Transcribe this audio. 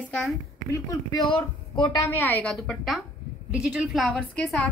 इसका बिल्कुल प्योर कोटा में आएगा दुपट्टा, डिजिटल फ्लावर्स के साथ।